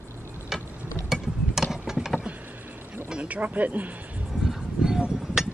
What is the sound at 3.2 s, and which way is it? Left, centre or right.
Speech, right.